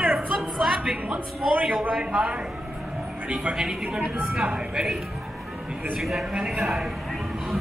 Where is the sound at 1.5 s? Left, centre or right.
Right.